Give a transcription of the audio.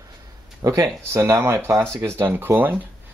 Okay, so now my plastic is done cooling.